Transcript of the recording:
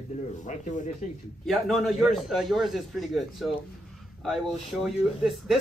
Deliver right to what they say to. Yeah, no, yours is pretty good. So I will show you this.